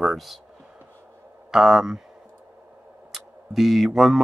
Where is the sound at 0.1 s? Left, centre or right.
Centre.